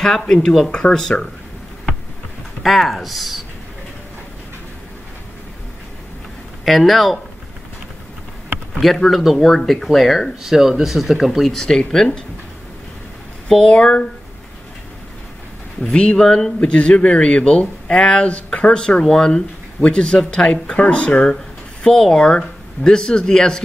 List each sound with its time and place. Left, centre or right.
0.0 s speech: centre
2.6 s speech: centre
6.6 s speech: centre
8.7 s speech: centre
13.5 s speech: centre
15.8 s speech: centre
16.6 s speech: left